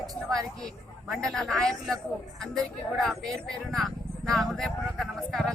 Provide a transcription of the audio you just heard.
వారికి, మండల నాయకులకు అందరికీ కూడా పేరు పేరున నా హృదయపూర్వక నమస్కారాలు.